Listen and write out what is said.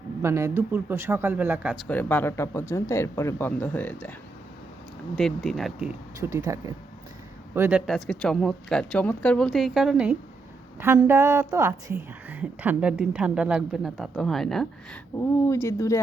মানে দুপুর সকালবেলা কাজ করে 12টা পর্যন্ত, এরপরে বন্ধ হয়ে যায়। 1.5 দিন আর কি ছুটি থাকে। ওয়েদারটা আজকে চমৎকার। চমৎকার বলতে এই কারণেই, ঠান্ডা তো আছেই, ঠান্ডার দিন ঠান্ডা লাগবে না তা তো হয় না। ওই যে দূরে।